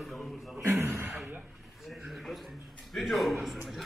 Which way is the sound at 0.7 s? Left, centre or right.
Right.